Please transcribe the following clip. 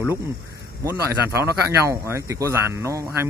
Lúc mỗi loại dàn pháo nó khác nhau. Đấy, thì có dàn nó 20.